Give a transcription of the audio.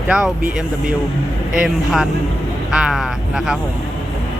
เจ้า BMW M1000 R นะครับผม